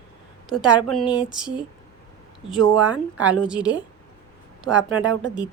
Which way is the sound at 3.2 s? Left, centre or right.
Centre.